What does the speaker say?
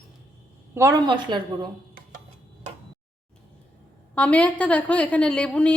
গরম মশলার গুঁড়ো। আমি একটা দেখো এখানে লেবু নিয়ে।